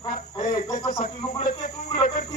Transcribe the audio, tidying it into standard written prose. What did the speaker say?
त्याच्यासाठी लुगडं तेच उघडं करते.